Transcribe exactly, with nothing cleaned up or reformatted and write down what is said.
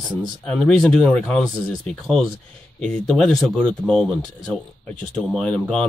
And the reason I'm doing a reconnaissance is because it, the weather's so good at the moment, so I just don't mind. I'm gone.